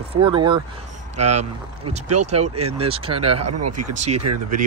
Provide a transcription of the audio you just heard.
Four-door. It's built out in this kind of, I don't know if you can see it here in the video.